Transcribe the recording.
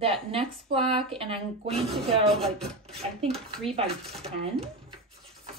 That next block, and I'm going to go like, I think 3 by 10.